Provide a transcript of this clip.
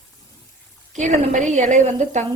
கீழே இந்த மாதிரி இலை வந்து தங்கும்.